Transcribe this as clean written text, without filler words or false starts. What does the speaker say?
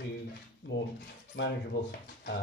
More manageable.